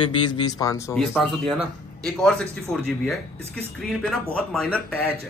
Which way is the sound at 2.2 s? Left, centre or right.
Centre.